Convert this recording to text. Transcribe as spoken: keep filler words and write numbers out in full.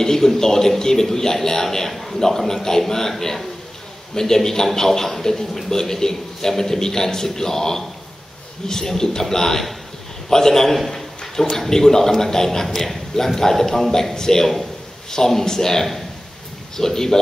ที่คุณโตเต็มที่เป็นผู้ใหญ่แล้วเนี่ยคุณออกกำลังกายมากเนี่ย มันจะมีการเผาผลาญก็จริงมัน burn ก็จริง แต่มันจะมีการสึกหรอ มีเซลล์ถูกทำลาย เพราะฉะนั้นทุกครั้งที่คุณออกกำลังกายหนักเนี่ยร่างกายจะต้องแบ่งเซลล์ซ่อมแซม ส่วนที่